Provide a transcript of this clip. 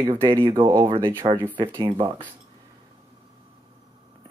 Of data you go over, they charge you 15 bucks.